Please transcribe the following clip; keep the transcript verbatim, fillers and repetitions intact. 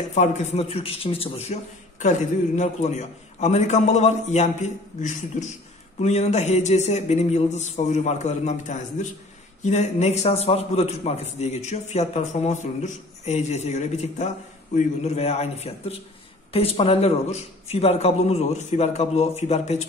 Fabrikasında Türk işçimiz çalışıyor. Kaliteli ürünler kullanıyor. Amerikan malı var. E M P güçlüdür. Bunun yanında H C S benim yıldız favori markalarımdan bir tanesidir. Yine Nexans var. Bu da Türk markası diye geçiyor. Fiyat performans üründür. H C S'ye göre bir tık daha uygundur veya aynı fiyattır. Patch paneller olur. Fiber kablomuz olur. Fiber kablo, fiber patch.